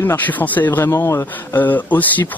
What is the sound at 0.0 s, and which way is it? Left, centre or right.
A man's voice, left.